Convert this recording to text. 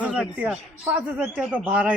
হাজার টাকা, 5000 টাকা তো ভাড়া।